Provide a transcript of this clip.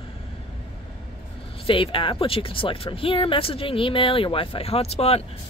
Fave app, which you can select from here, messaging, email, your Wi-Fi hotspot.